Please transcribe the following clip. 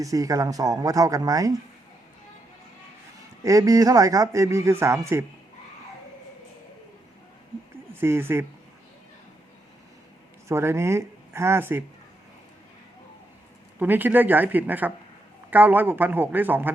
กำลังสองว่าเท่ากันไหม AB เท่าไหร่ครับ AB คือ 30 40 ส่วนอันนี้ 50 ตรงนี้คิดเลขอย่าให้ผิดนะครับ 900บวก1,600ได้